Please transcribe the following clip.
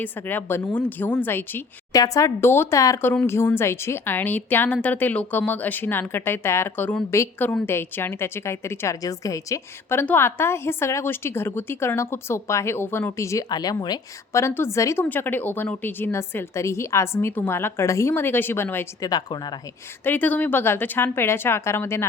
सगळ्या बनवून घेऊन जायची, त्याचा डो तयार करून घेऊन जायची आणि त्यानंतर ते लोक मग अशी नानकटाई तयार करून बेक करून द्यायची आणि त्याचे काहीतरी चार्जेस घ्यायचे. परंतु आता हे सगळ्या गोष्टी घरगुती करणं खूप सोपं आहे ओव्हन OTG आल्यामुळे. परंतु जरी तुमच्याकडे ओव्हन OTG नसेल तरीही आज मी तुम्हाला कढईमध्ये कशी बनवायची ते दाखवणार आहे. तर इथे तुम्ही बघाल तर छान पेढ्याच्या आकारामध्ये.